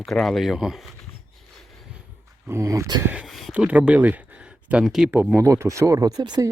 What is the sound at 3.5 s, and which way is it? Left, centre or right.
Speech, right.